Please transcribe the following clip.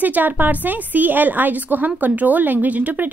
से चार पार्ट्स हैं, CLI जिसको हम control language interpreter.